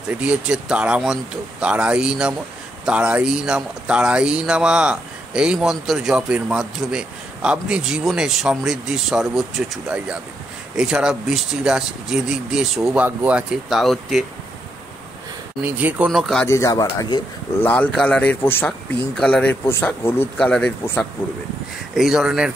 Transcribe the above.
এটি হচ্ছে তারা মন্ত্র, তারাই নাম, তারাই নাম, তারাই নামা। এই মন্ত্র জপের মাধ্যমে আপনি জীবনের সমৃদ্ধির সর্বোচ্চ চূড়ায় যাবেন। এছাড়া বৃশ্চিক রাশি যেদিক দিয়ে সৌভাগ্য আছে তা হচ্ছে আপনি যে কোনো কাজে যাবার আগে লাল কালারের পোশাক, পিঙ্ক কালারের পোশাক, হলুদ কালারের পোশাক পরবেন। এই ধরনের।